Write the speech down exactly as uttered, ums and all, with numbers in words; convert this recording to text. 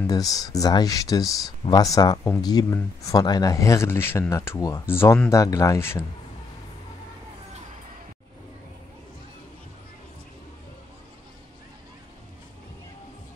Seichtes Wasser, umgeben von einer herrlichen Natur, sondergleichen.